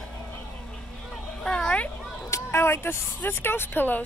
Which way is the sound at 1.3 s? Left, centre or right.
Centre.